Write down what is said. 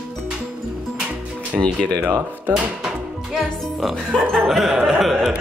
Can you get it off though? Yes. Oh.